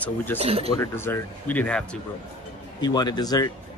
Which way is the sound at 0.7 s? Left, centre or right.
Centre.